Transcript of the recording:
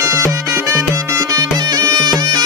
(no speech)